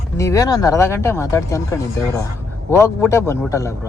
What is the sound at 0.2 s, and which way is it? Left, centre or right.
Speech, centre.